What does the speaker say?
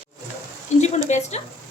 இஞ்சி பூண்டு பேஸ்ட்டு.